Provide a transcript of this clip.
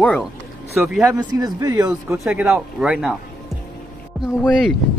World. So if you haven't seen his videos, go check it out right now. No way.